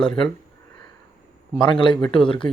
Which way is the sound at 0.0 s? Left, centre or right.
Centre.